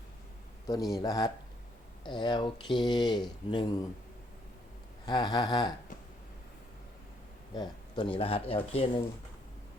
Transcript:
ตัวนี้รหัส LK 1555ตัวนี้รหัส LK 1